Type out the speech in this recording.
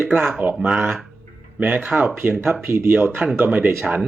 กล้าออกมา แม้ข้าวเพียงทัพพีเดียวท่านก็ไม่ได้ฉัน